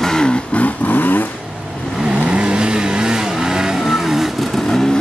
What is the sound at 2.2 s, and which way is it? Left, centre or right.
Vehicle, right.